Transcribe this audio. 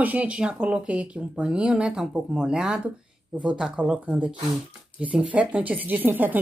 Gente, já coloquei aqui um paninho, né? Tá um pouco molhado. Eu vou tá colocando aqui desinfetante. Esse desinfetante.